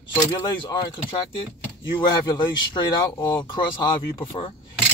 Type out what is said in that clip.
So if your legs aren't contracted, you will have your legs straight out or crossed, however you prefer.